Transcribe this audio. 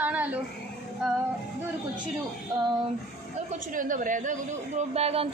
കാണാലോ, ഇതൊരു കൊച്ചൊരു എന്താ പറയുക, ഇത് ഒരു ഗ്രോ ബാഗാന്ന്.